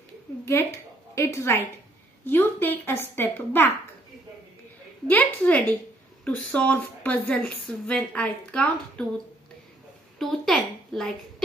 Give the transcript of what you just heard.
Get it right. You take a step back. Get ready to solve puzzles when I count to 10, like.